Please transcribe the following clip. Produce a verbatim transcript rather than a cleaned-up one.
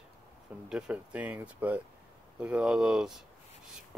from different things, but look at all those.